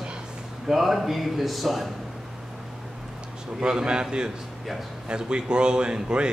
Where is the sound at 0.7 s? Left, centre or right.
Centre.